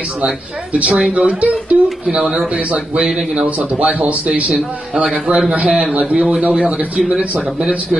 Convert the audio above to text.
And like the train goes doo doo, you know, and everybody's like waiting, you know, it's like the Whitehall station, and like I'm grabbing her hand, and like we only know we have like a few minutes, like a minute's good.